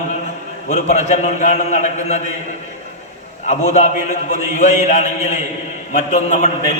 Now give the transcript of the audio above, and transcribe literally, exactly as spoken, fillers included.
ഒരു പ്രചരണ ഉദ്ഘാടനം നടക്കുന്നത് അബുദാബിയിൽ, യു എ ഇയിലാണെങ്കിൽ മറ്റൊന്ന് നമ്മുടെ ഡൽഹി.